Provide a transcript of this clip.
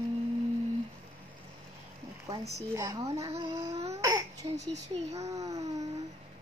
没关系啦，吼啦吼，穿水水吼。